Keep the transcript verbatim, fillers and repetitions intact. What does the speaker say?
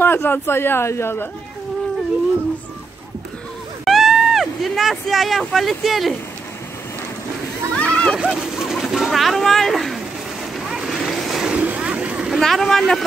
Жансая, Аяна. Динас и Аян полетели. Нормально. Нормально.